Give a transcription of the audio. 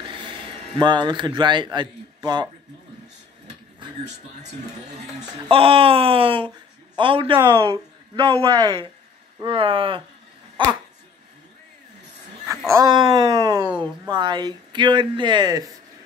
Mullins can drive a ball. Oh! Oh no! No way! Oh. Oh my goodness!